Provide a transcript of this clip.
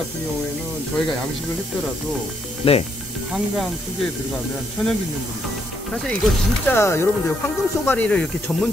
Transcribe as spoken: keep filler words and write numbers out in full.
같은 경우에는 저희가 양식을 했더라도 네. 한강 수계에 들어가면 천연기념물이에요. 사실 이거 진짜 여러분들 황금 쏘가리를 이렇게 전문.